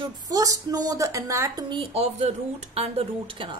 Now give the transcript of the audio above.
Should first know the anatomy of the root and the root canal.